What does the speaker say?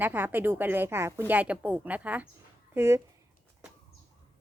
นะคะ ไปดูกันเลยค่ะ คุณยายจะปลูกนะคะ คือ